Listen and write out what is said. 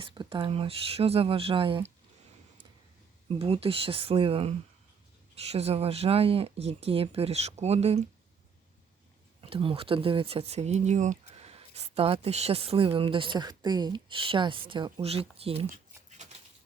Спитаємо, що заважає бути щасливим, що заважає, які є перешкоди тому, хто дивиться це відео, стати щасливим, досягти щастя у житті.